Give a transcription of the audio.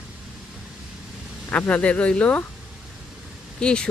আপনাদের রইল কি।